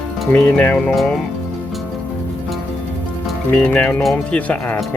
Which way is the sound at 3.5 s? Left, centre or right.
Centre.